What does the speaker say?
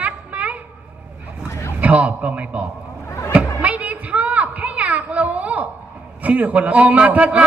นัดไหม ชอบก็ไม่บอก ไม่ได้ชอบแค่อยากรู้ ชื่อคนเรา โอมาทัด